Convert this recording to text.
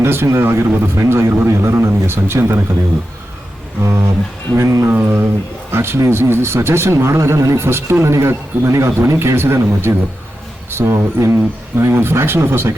ಇಂಡಸ್ಟ್ರಿಯಿಂದ ಆಗಿರ್ಬೋದು, ಫ್ರೆಂಡ್ಸ್ ಆಗಿರ್ಬೋದು, ಎಲ್ಲರೂ ನನಗೆ ಸಂಚಿ ಅಂತಲೇ ಕರೆಯೋದು. When actually ಈ ಸಜೆಷನ್ ಮಾಡಿದಾಗ ನನಗೆ ಫಸ್ಟು ನನಗೆ ಆ ಧ್ವನಿ ಕೇಳಿಸಿದೆ ನಮ್ಮ ಅಜ್ಜಿದು. ಸೊ ನನಗೆ ಒಂದು fraction of a second.